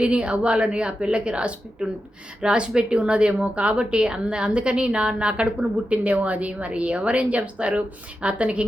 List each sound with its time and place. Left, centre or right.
0.0 s a woman's voice: right